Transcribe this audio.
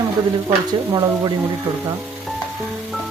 നമുക്കിതിൽ കുറച്ച് മുളക് പൊടിയും കൂടി ഇട്ട് കൊടുക്കാം.